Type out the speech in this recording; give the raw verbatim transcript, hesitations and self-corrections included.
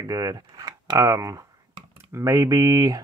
Good. Um, maybe.